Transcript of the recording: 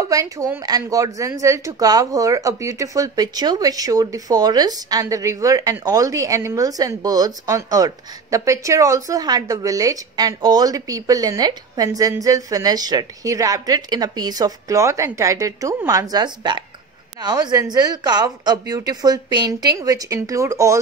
Went home and got Zenzil to carve her a beautiful picture which showed the forest and the river and all the animals and birds on earth. The picture also had the village and all the people in it. When Zenzil finished it, he wrapped it in a piece of cloth and tied it to Manza's back. Now Zenzil carved a beautiful painting which included all